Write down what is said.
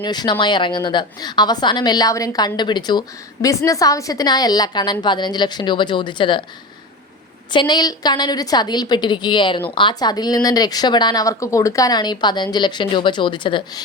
അന്വേഷണമായി ഇറങ്ങുന്നത്. അവസാനം എല്ലാവരും കണ്ടുപിടിച്ചു. ബിസിനസ് ആവശ്യത്തിനായല്ല കണ്ണൻ 15 ലക്ഷം രൂപ ചോദിച്ചത്. ചെന്നൈയിൽ കണ്ണൻ ഒരു ചതിയിൽപ്പെട്ടിരിക്കുകയായിരുന്നു. ആ ചതിയിൽ നിന്ന് രക്ഷപ്പെടാൻ അവർക്ക് കൊടുക്കാനാണ് ഈ 15 ലക്ഷം രൂപ ചോദിച്ചത്.